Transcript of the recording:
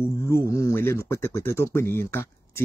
Olóòórùn ẹlẹ́nu pẹ́tẹpẹ́tẹ tó ń pè ní Yínká.